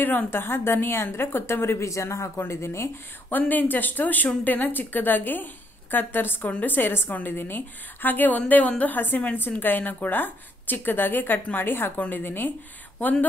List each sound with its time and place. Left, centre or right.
0.0 s a woman's voice: left
3.3 s a woman's voice: left